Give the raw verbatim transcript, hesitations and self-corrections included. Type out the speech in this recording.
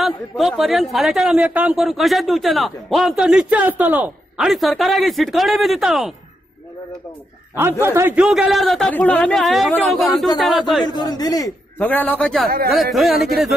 तो पर्यंत फाल्यांच्यान आमी हें काम करूंक कशेंच दिवचे ना, हो आमचो निश्चय आसतलो. आनी सरकाराक ही शिटकावणी बी दिता हांव, आमचो थंय जीव गेल्यार जाता पूण आमी I I T करून दिवचे ना. थंय करून दिली सगळ्या लोकांच्या जाल्यार थंय आनी कितें.